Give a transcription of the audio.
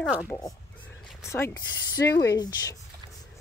Terrible. It's like sewage.